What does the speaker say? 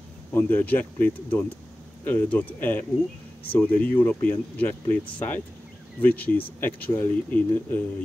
On the jackplate.eu, so the European jackplate site, which is actually in